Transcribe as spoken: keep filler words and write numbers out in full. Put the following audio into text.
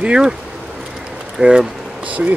Here and see.